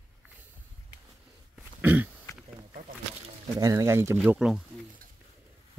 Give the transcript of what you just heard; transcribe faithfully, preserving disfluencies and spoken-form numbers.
Cái cây này nó ra như chùm ruột luôn.